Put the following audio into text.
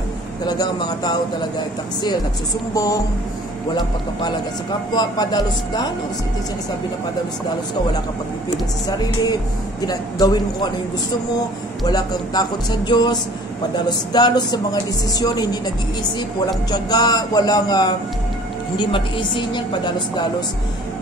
Talaga ang mga tao talaga ay taksil, nagsusumbong, walang pagpapalaga sa kapwa, padalos-dalos. Ito yung sinasabi na padalos-dalos ka, wala kang pagpipigil sa sarili, gawin mo kung ano yung gusto mo, wala kang takot sa Diyos, padalos-dalos sa mga desisyon, hindi nag-iisip, walang tiyaga, walang hindi matiisin yan, padalos-dalos.